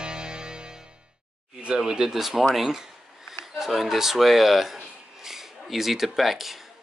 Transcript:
Pizza we did this morning, so in this way, easy to pack.